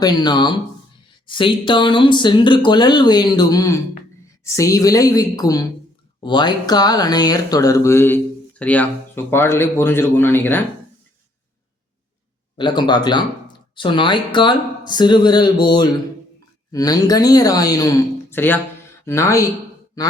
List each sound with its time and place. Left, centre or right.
0.0 s speech: centre
12.5 s speech: centre